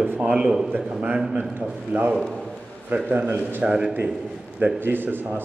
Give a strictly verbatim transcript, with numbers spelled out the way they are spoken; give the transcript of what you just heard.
Follow the commandment of love, fraternal charity that Jesus asked.